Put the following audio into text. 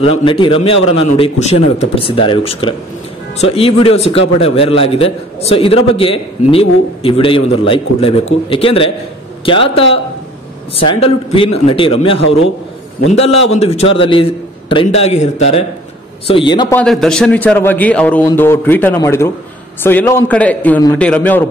ನಟಿ ರಮ್ಯಾ ಅವರನ್ನ ನೋಡಿ ಖುಷಿಯನ್ನು ವ್ಯಕ್ತಪಡಿಸಿದ್ದಾರೆ ವೀಕ್ಷಕರೇ. ಸೊ ಈ ವಿಡಿಯೋ ಸಿಕ್ಕಾಪಟ್ಟೆ ವೈರಲ್ ಆಗಿದೆ. ಸೊ ಇದರ ಬಗ್ಗೆ ನೀವು ಈ ವಿಡಿಯೋಗೆ ಒಂದು ಲೈಕ್ ಕೊಡಲೇಬೇಕು. ಏಕೆಂದ್ರೆ ಖ್ಯಾತ ಸ್ಯಾಂಡಲ್ವುಡ್ ಕ್ವೀನ್ ನಟಿ ರಮ್ಯಾ ಅವರು ಒಂದಲ್ಲ ಒಂದು ವಿಚಾರದಲ್ಲಿ ಟ್ರೆಂಡ್ ಆಗಿ ಇರ್ತಾರೆ. ಸೊ ಏನಪ್ಪಾ ಅಂದ್ರೆ ದರ್ಶನ್ ವಿಚಾರವಾಗಿ ಅವರು ಒಂದು ಟ್ವೀಟ್ ಅನ್ನು ಮಾಡಿದ್ರು. ಸೊ ಎಲ್ಲೋ ಒಂದ್ ಕಡೆ ನಟಿ ರಮ್ಯಾ ಅವರು.